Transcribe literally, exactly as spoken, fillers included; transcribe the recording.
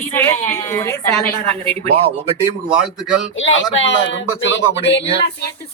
சேர்த்து ஒரே சேலடா நாங்க ரெடி பண்ணி வா, உங்க டீமுக்கு வாழ்த்துக்கள். இல்ல, இப்ப கலர்ஃபுல்லா ரொம்ப சிறப்பா பண்ணிருக்கீங்க. எல்லாம் சேர்த்து.